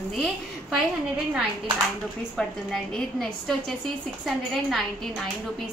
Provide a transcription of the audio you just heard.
599 rupees పడుతుందండి. Next వచ్చేసి 699 rupees.